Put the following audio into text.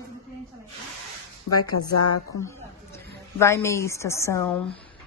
Vai casaco. Vai meia estação.